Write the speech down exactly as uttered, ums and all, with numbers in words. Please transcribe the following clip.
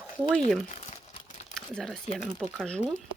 Хої, зараз я вам покажу.